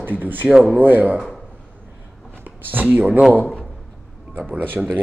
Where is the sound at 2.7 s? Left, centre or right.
Right.